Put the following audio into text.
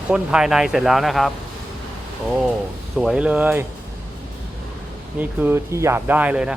พ่นภายในเสร็จแล้วนะครับ โอ้ สวยเลย นี่คือที่อยากได้เลยนะ